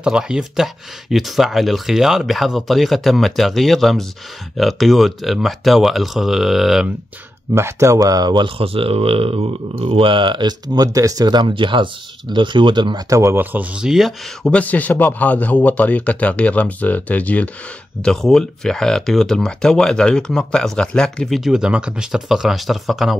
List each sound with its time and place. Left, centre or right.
0.0 s speech: centre
7.5 s speech: right
9.8 s speech: right
13.1 s speech: right
13.4 s speech: right
13.7 s speech: centre
14.4 s speech: centre
18.0 s speech: centre
21.4 s speech: centre